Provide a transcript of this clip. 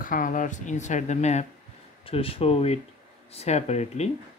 Colors inside the map to show it separately.